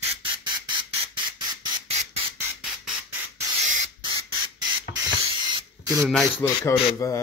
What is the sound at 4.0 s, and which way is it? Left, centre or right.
Squawk, centre.